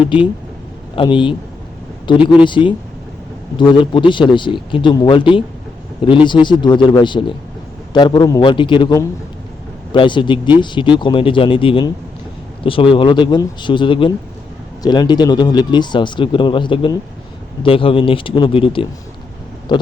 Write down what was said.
ভিডিওটি আমি তৈরি করেছি 2025 সালে এসে, কিন্তু মোবাইলটি রিলিজ হয়েছে 2022 সালে। তারপরও মোবাইলটি কীরকম প্রাইসের দিক দিয়ে সেটিও কমেন্টে জানিয়ে দিবেন। তো সবাই ভালো থাকবেন, সুস্থ থাকবেন। চ্যানেলটিতে নতুন হলে প্লিজ সাবস্ক্রাইব করে আমার পাশে থাকবেন। দেখা হবে নেক্সট কোনো ভিডিওতে।